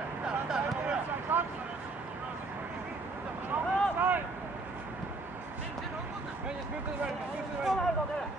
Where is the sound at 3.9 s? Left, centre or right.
Right.